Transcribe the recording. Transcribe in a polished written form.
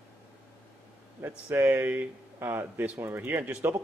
Let's say this one over here, and just double